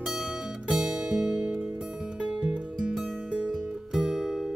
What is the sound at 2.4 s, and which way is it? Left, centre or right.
Music, centre.